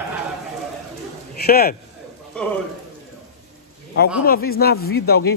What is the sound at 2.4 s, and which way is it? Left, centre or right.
Speech, centre.